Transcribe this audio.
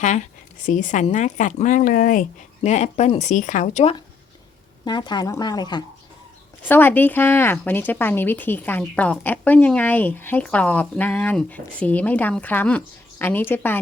คะสีสันน่ากัดมากเลย เนื้อแอปเปิลสีขาวจั๊วะ น่าทานมากๆเลยค่ะ สวัสดีค่ะ วันนี้เจ๊ปานมีวิธีการปลอกแอปเปิลยังไง ให้กรอบนาน สีไม่ดำคล้ำ อันนี้เจ๊ปาน